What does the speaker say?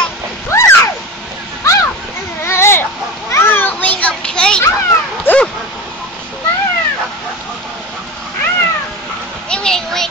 Ooh.